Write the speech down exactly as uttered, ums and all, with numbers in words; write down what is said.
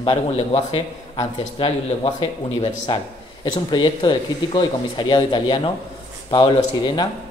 Embargo, un lenguaje ancestral y un lenguaje universal. Es un proyecto del crítico y comisariado italiano Paolo Sirena.